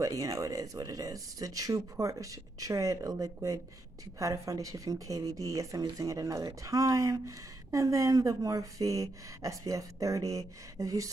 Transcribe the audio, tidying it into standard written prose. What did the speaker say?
But you know, it is what it is. The True Portrait Liquid to Powder Foundation from KVD. Yes, I'm using it another time. And then the Morphe SPF 30. If you